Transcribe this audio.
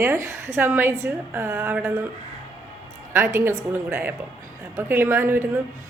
ഞാൻ സമ്മതിച്ച് അവിടെ നിന്ന് ആറ്റിങ്ങൽ സ്കൂളും കൂടെ ആയപ്പോൾ. അപ്പോൾ കിളിമാനൂരിൽ നിന്ന്.